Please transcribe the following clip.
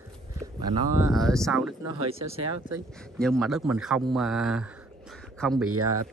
Và nó ở sau đất nó hơi xéo xéo tí, nhưng mà đất mình không bị.